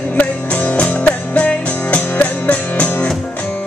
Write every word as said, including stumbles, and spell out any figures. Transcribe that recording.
Me, than me, than me.